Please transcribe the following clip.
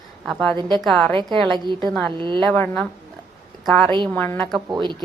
അപ്പോൾ അതിന്റെ കറയൊക്കെ ഇളകിയിട്ട് നല്ലവണ്ണം കറിയും മണ്ണൊക്കെ പോയിരിക്കും.